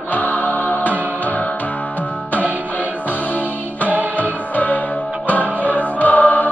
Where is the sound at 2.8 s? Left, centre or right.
Left.